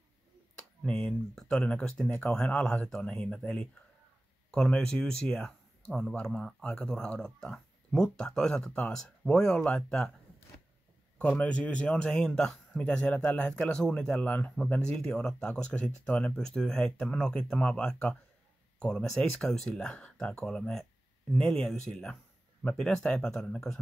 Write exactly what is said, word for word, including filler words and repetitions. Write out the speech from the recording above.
Niin todennäköisesti ne kauhean alhaiset on ne hinnat, eli kolmesataayhdeksänkymmentäyhdeksän on varmaan aika turha odottaa. Mutta toisaalta taas voi olla, että kolmesataayhdeksänkymmentäyhdeksän on se hinta, mitä siellä tällä hetkellä suunnitellaan, mutta ne silti odottaa, koska sitten toinen pystyy heittämään, nokittamaan vaikka kolmesataaseitsemänkymmentäyhdeksän tai kolmesataaneljäkymmentäyhdeksän. Mä pidän sitä epätodennäköisenä.